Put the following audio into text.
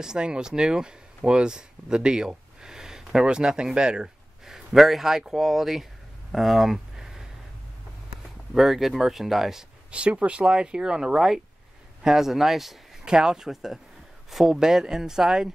This thing was new, was the deal. There was nothing better. Very high quality, very good merchandise. Superslide here on the right has a nice couch with a full bed inside.